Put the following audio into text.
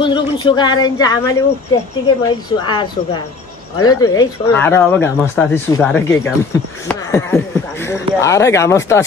गुन्द्रुक सुकाएर हिँड्छ आमाले, ऊ त्यत्तिकै मैले आएर सुकाएर हलो त्यो है छोड। आएर अब घामस्ता सुकाएर के काम, आएर घामस्ता।